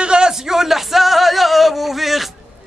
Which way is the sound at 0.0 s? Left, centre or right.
Right.